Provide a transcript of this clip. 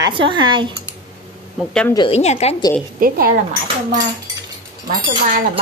Mã số 2 150 nha các anh chị. Tiếp theo là mã số 3. Mã số 3 là.